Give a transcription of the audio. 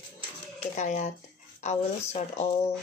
Kita lihat, I will sort all.